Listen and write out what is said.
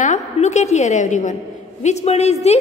Now look at here everyone. Which bird is this?